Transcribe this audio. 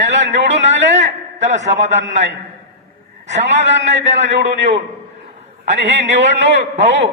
त्याला निवडून आले त्याला समाधान नाही, समाधान नाही त्याला निवडून येऊन. आणि ही निवडणूक भाऊ.